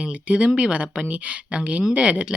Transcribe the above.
எங்களை திரும்பி வர பண்ணி, நாங்கள் எந்த இடத்துல